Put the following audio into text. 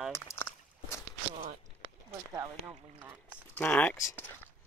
Right, we're going, aren't we, Max? Max?